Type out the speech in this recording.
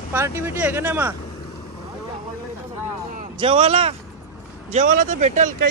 Party बिटी आहे का नाही मा? जेवायला जेवायला तर भेटेल काही.